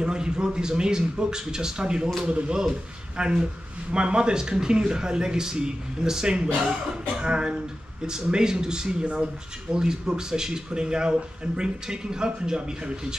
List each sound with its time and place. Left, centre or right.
0.0 s speech: right